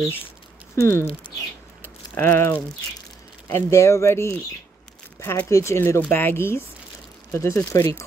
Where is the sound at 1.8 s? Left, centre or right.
Left.